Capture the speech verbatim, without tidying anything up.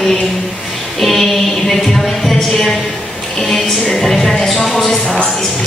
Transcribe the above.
Eh, eh, efectivamente ayer el secretario de Planeación, José, estaba explicando.